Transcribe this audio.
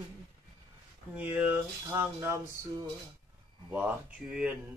Nhớ tháng năm xưa và chuyện.